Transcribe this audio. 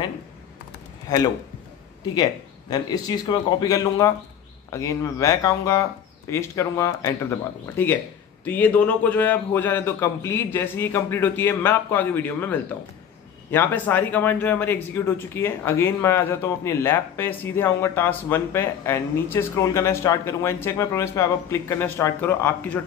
And hello, ठीक है। Then इस चीज़ को मैं कॉपी कर लूँगा, अगेन मैं बैक आऊँगा, पेस्ट करूँगा, एंटर दबा दूंगा, ठीक है। तो ये दोनों को जो है अब हो जाने दो कंप्लीट। जैसे ही कंप्लीट होती है मैं आपको आगे वीडियो में मिलता हूँ। यहाँ पे सारी कमांड जो है हमारी एग्जीक्यूट हो चुकी है। अगेन मैं आ जाता हूँ अपनी लैब पे, सीधे आऊँगा टास्क 1 पे एंड नीचे स्क्रॉल करना स्टार्ट करूँगा and check my progress पे आप क्लिक करना स्टार्ट करो। आपकी जो